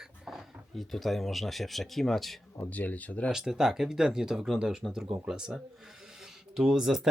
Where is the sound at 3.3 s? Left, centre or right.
Centre.